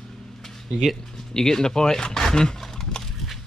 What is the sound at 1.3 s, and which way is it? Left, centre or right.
Speech, centre.